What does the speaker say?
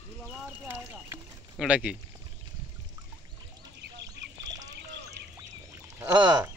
ওটা কি? হ্যাঁ।